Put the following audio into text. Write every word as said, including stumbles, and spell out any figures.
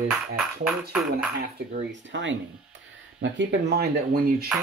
At twenty-two and a half degrees timing. Now keep in mind that when you change